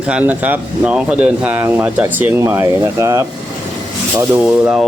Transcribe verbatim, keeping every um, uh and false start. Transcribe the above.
คันนะครับ น้องเขาเดินทางมาจากเชียงใหม่นะครับ เขาดูเรา